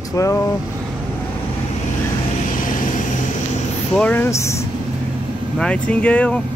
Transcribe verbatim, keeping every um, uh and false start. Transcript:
twelve. Florence Nightingale.